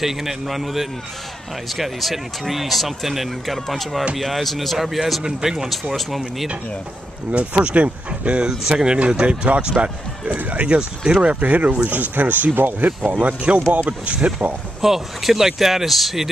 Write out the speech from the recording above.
Taking it and run with it, and he's hitting 3 something and got a bunch of RBIs, and his RBIs have been big ones for us when we need it. Yeah. In the first game, the second inning that Dave talks about, I guess hitter after hitter was just kind of see ball, hit ball, not kill ball, but just hit ball. Oh, a kid like that is he.